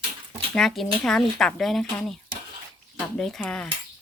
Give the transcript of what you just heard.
น่ากินไหมคะ มีตับด้วยนะคะนี่ ตับด้วยค่ะ